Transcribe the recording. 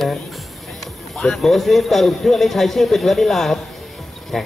เดอะโบสนี่ตอนอุ่นเครื่องได้ใช้ชื่อเป็นวานิลาครับ แข่ง